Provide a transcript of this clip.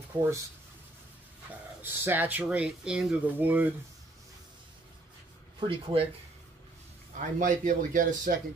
Of course, saturate into the wood pretty quick. I might be able to get a second